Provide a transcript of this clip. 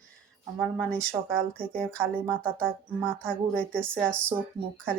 আমার মানে সকাল থেকে খালি মাথা ঘুরাইতেছে আর চোখ মুখ খালি।